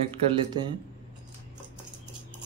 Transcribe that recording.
Connect कर लेते हैं।